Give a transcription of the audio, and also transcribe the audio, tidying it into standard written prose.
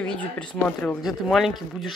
Видео пересматривал, где ты маленький будешь.